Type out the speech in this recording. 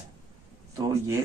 तो ये।